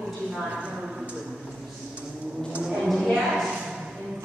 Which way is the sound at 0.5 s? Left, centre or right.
Right.